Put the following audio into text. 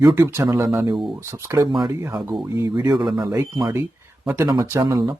YouTube channel ಅನ್ನ ನೀವು subscribe ಮಾಡಿ ಹಾಗೂ ಈ ವಿಡಿಯೋಗಳನ್ನ ಲೈಕ್ ಮಾಡಿ ಮತ್ತೆ ನಮ್ಮ ಚಾನೆಲ್ನ.